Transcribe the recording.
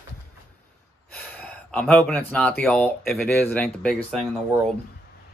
I'm hoping it's not the alt. If it is, it ain't the biggest thing in the world.